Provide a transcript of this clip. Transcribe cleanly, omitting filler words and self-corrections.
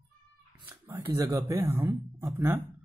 बाकी जगह पे हम अपना।